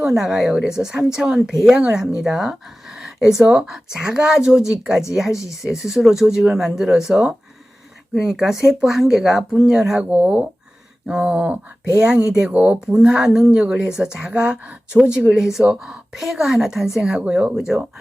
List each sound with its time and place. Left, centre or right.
0.0 s speech: centre
10.0 s speech: right
12.5 s speech: right
12.9 s speech: centre